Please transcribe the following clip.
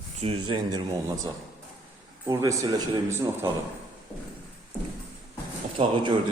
Cüzi endirim olunacaq. Burada isə yerləşir evimizin otağı. Otağı gördüyünüz.